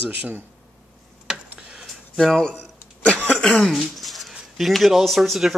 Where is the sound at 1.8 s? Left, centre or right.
Centre.